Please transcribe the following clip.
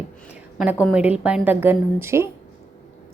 మనకు middle point దగ్గర నుంచి.